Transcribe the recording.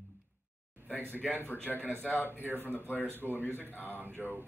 Thanks again for checking us out here from the Player School of Music. I'm Joe.